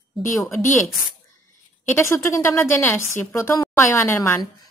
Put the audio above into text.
dx। এটা সূত্র কিন্তু আমরা জেনে আসছি, প্রথম ওয়াই ওয়ানের মান।